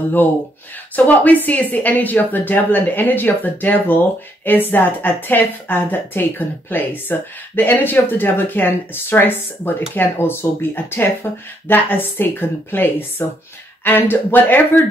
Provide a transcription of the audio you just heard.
Below. So what we see is the energy of the devil, and the energy of the devil is that a theft had taken place. The energy of the devil can stress, but it can also be a theft that has taken place. And whatever